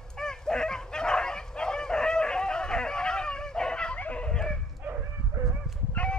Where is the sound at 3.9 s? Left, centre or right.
Left.